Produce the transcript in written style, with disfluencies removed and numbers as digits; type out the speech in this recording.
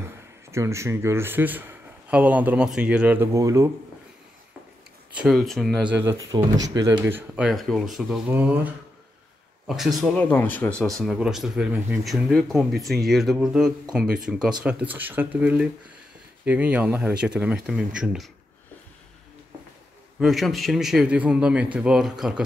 Görünüşünü görürsünüz. Havalandırmaq üçün yerlər də qoyulub. Çöl üçün nəzərdə tutulmuş belə bir ayaq yolusu da var. Aksesuarlar danışığı əsasında quraşdırıb vermək mümkündür. Kombi üçün yerdir burada. Kombi üçün qaz xətti, çıxış xətti verilib. Evin yanına hərəkət eləmək də mümkündür. Möhkəm tikilmiş evdir, fundamenti var, karkası.